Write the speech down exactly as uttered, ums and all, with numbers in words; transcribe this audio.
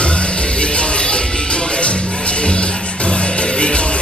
Baby, go ahead, baby, go ahead, shake that. Go ahead, baby, go ahead.